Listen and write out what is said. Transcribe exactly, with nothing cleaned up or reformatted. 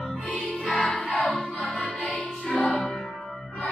We can help Mother Nature.